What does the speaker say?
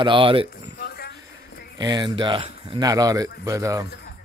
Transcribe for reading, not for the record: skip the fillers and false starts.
Audit, and not audit, but.